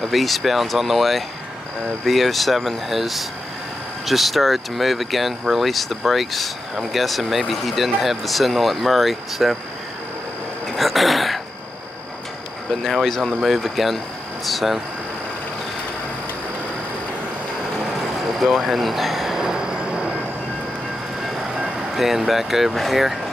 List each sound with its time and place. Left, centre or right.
0.1 s speech: centre
10.8 s a sound: centre
13.4 s speech: centre
18.4 s speech: centre
19.3 s vehicle: centre
19.9 s train: right
21.6 s speech: centre